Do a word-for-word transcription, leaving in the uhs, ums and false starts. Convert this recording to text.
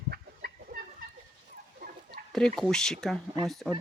Три кущика. Ось.